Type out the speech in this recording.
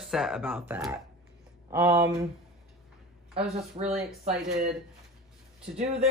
Upset about that. I was just really excited to do